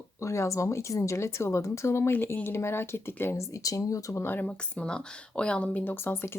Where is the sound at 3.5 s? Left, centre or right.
Left.